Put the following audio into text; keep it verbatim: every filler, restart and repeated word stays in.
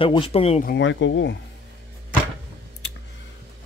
백오십 병 정도 담고 할 거고.